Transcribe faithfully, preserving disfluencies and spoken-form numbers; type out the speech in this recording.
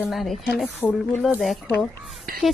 আর এখানে ফুলগুলো দেখো। কি।